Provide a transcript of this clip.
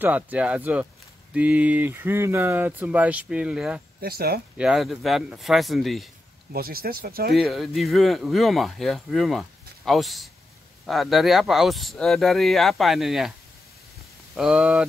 Ja, also die Hühner zum Beispiel, ja. Das da? Ja, fressen die. Was ist das für Zeug? Die Würmer, ja, Würmer. Dari apa? Dari apa ininya?